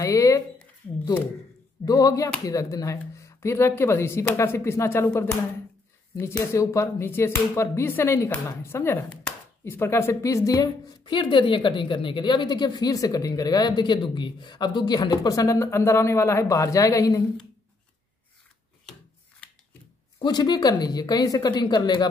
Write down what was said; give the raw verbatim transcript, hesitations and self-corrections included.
एक दो, दो हो गया, फिर रख देना है। फिर रख के बस इसी प्रकार से पीसना चालू कर देना है, नीचे से ऊपर, नीचे से ऊपर, बीच से नहीं निकलना है, समझे ना। इस प्रकार से पीस दिए, फिर दे दिए कटिंग करने के लिए। अभी देखिए फिर से कटिंग करेगा। अब देखिए दुग्गी, अब दुग्गी हंड्रेड परसेंट अंदर आने वाला है, बाहर जाएगा ही नहीं। कुछ भी कर लीजिए, कहीं से कटिंग कर लेगा।